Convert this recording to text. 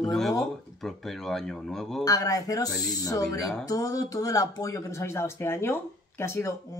Nuevo, próspero año nuevo. Agradeceros Feliz sobre Navidad. todo el apoyo que nos habéis dado este año, que ha sido